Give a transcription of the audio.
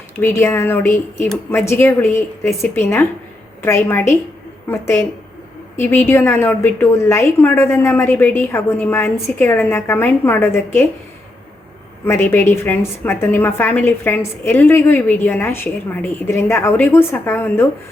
ವಿಡಿಯೋನ ನೋಡಿ ಈ ಮಜ್ಜಿಗೆ ಹುಳಿ ರೆಸಿಪಿನ ಟ್ರೈ ಮಾಡಿ. ಮತ್ತು ಈ ವಿಡಿಯೋನ ನೋಡಿಬಿಟ್ಟು ಲೈಕ್ ಮಾಡೋದನ್ನು ಮರಿಬೇಡಿ ಹಾಗೂ ನಿಮ್ಮ ಅನಿಸಿಕೆಗಳನ್ನು ಕಮೆಂಟ್ ಮಾಡೋದಕ್ಕೆ ಮರಿಬೇಡಿ ಫ್ರೆಂಡ್ಸ್. ಮತ್ತು ನಿಮ್ಮ ಫ್ಯಾಮಿಲಿ, ಫ್ರೆಂಡ್ಸ್ ಎಲ್ರಿಗೂ ಈ ವಿಡಿಯೋನ ಶೇರ್ ಮಾಡಿ. ಇದರಿಂದ ಅವರಿಗೂ ಸಹ ಒಂದು.